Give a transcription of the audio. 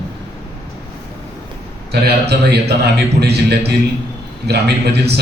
खऱ्या अर्थानं येताना आम्ही पुणे जिल्ह्यातील ग्रामीणमधील.